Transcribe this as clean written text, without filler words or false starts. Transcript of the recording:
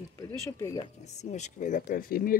Deixa eu pegar aqui assim, acho que vai dar pra ver melhor.